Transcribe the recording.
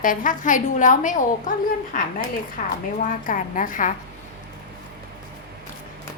แต่ถ้าใครดูแล้วไม่โอก็เลื่อนผ่านได้เลยค่ะไม่ว่ากันนะคะ